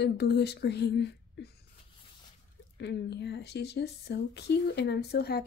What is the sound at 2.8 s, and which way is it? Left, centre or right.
Speech, left.